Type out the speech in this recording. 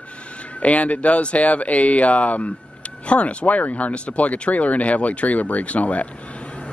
And it does have a harness, wiring harness to plug a trailer in to have like trailer brakes and all that.